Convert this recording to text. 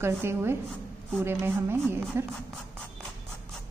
करते हुए पूरे में हमें ये इधर।